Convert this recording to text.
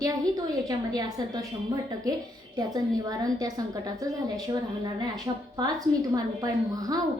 कोणत्याही तो याच्यामध्ये असेल तर 100% त्याचं निवारण त्या संकटाचं झाल्याशिवाय राहणार नाही. अशा 5 मी तुम्हाला उपाय महा.